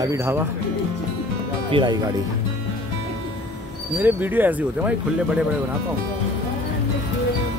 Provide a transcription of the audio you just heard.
अभी ढाबा, फिर आई गाड़ी। मेरे वीडियो ऐसे होते हैं भाई, खुले बड़े बड़े बनाता हूँ।